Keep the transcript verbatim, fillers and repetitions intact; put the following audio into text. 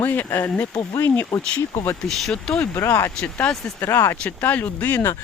Ми не повинні очікувати, що той брат, чи та сестра, чи та людина.